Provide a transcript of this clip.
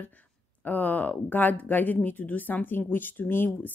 God guided me to do something which to me